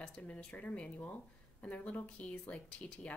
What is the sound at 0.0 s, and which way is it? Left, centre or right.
Speech, centre.